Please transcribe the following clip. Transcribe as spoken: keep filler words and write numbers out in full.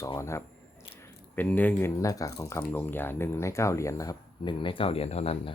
นะครับ เป็นเนื้อเงินหน้ากากทองคำลงยาหนึ่งในเก้าเหรียญนะครับหนึ่งในเก้าเหรียญเท่านั้นนะ